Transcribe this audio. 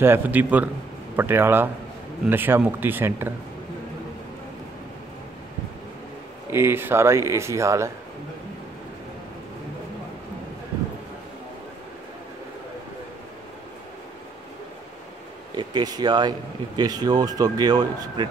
سیف الدین پور پٹیالہ نشہ مکتی سینٹر۔ ایہہ سارا ہی اے سی ہال ہے۔ اک اے سی آ، اک اے سی اس توں اگے اوہ سپلٹ۔